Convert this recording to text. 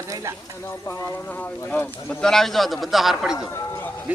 બધાને આવી જાવ તો બધા હાર પડી જાઓ.